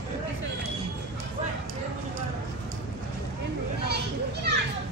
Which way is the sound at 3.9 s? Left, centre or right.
Right.